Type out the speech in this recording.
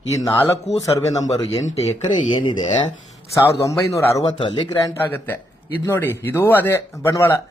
ಈ 4 survey number 8 ಎಕರೆ ಏನಿದೆ 1960ರಲ್ಲಿ grant ಆಗುತ್ತೆ. ಇದು ನೋಡಿ, ಇದೂ ಅದೇ ಬಂಡವಾಳ.